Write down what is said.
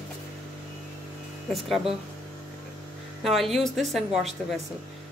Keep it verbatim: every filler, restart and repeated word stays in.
The scrubber. Now I'll use this and wash the vessel.